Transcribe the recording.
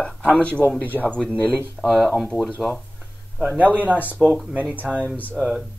How much involvement did you have with Nelly on board as well? Nelly and I spoke many times.